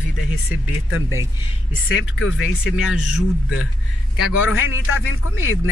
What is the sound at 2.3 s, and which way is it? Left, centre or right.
Speech, centre.